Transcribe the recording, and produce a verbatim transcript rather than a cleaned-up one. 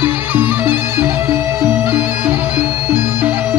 (no speech)